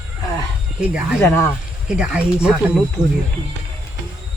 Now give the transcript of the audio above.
হেডা। বুঝে না। হেডা আই. নতুন নতুন।